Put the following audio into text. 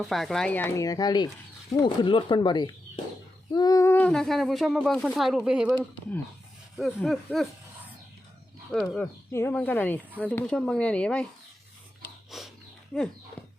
ฝากหลายอย่างนี่นะคะเลขงูขึ้นรถเพิ่นบ่ดิ เออนะคะท่านผู้ชมมาเบิ่งเพิ่นถ่ายรูปไปให้เบิ่ง เออเออเออ เออเออนี่มาเบิ่งกันนะนี่มาท่านผู้ชมเบิ่งแน่นี่ไหม เออ